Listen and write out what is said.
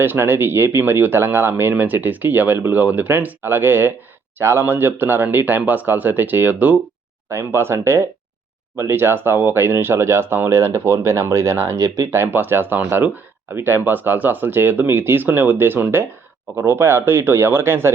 అనేది ఏపీ మరియు Telangana main main సిటీస్కి అవైలబుల్గా ఉంది ఫ్రెండ్స్. అలాగే చాలామంది చెప్తున్నారండి, టైంపాస్ కాల్స్ అయితే చేయొద్దు. టైంపాస్ అంటే మళ్ళీ చేస్తాము, ఒక 5 నిమిషాల్లో చేస్తాము, లేదంటే ఫోన్పే నెంబర్ ఇదేనా అని చెప్పి టైంపాస్ చేస్తూ ఉంటారు. అవి టైంపాస్ కాల్స్ అస్సలు చేయొద్దు. మీకు తీసుకునే ఉద్దేశం ఉంటే ఒక రూపాయి అటు ఇటు ఎవరికైనా సరే.